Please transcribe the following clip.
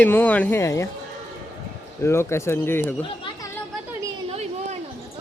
મોહન હે અહીંયા, લોકેશન જોઈ શકો.